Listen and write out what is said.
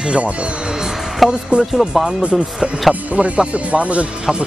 জমাতে হবে। আমাদের স্কুলে ছিল 52 জন ছাত্র, মানে ক্লাসে 52 জন ছাত্র।